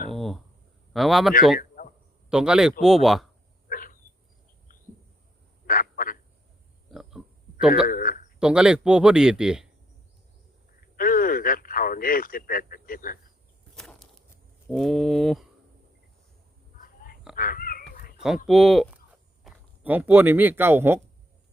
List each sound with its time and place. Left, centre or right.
0.1 s a sound: centre
0.9 s speech: centre
1.5 s a sound: left
2.3 s speech: centre
3.7 s a sound: left
5.6 s duck: left
6.9 s pig: centre
7.9 s speech: left
8.4 s speech: centre
10.9 s speech: left
14.7 s speech: centre
16.7 s a sound: left
17.3 s dog: left
18.4 s speech: centre